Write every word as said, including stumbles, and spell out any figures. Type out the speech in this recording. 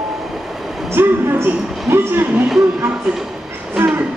じゅうよじにじゅうにふん発、普通。